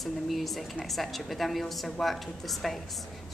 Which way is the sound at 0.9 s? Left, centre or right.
Centre.